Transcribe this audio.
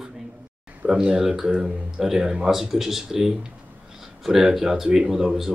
We hebben eigenlijk een reanimatiecursus gekregen voor eigenlijk, ja, te weten wat we